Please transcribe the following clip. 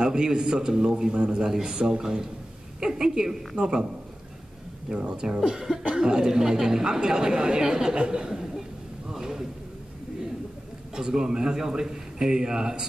But he was such a lovely man as well. He was so kind. Good, thank you. No problem. They were all terrible. I didn't like any. I'm telling on you. Oh, lovely. How's it going, man? How's it going, buddy? Hey,